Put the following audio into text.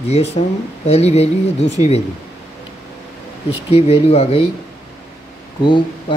GSM पहली value या दूसरी वैल्यू, इसकी वैल्यू आ गई 2.